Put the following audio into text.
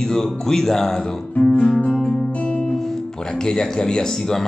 Cuidado por aquella que había sido amada.